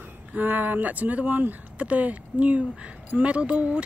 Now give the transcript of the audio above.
That's another one for the new medal board.